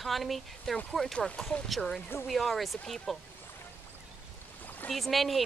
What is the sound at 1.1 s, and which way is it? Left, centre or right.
Speech, centre.